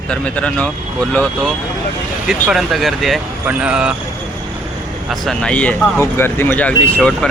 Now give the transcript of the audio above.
तर मित्रांनो, बोललो होतो तिथपर्यंत गर्दी आहे, पण असं नाही आहे. खूप गर्दी म्हणजे अगदी शेवटपर्यंत.